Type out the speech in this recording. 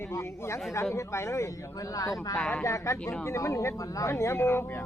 ยังสิดังเฮ็ดไปเลย ต้มปลา อยากกันกิน พี่น้อง กินมันเฮ็ดมันเหนียวหมู